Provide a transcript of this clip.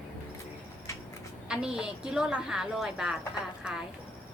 อันนี้กิโลละ500 บาทค่ะขาย